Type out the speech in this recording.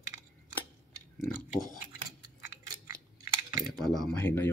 Nako. Kaya pala mahina yung